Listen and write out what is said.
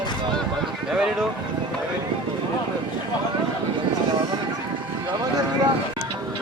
വേഗം.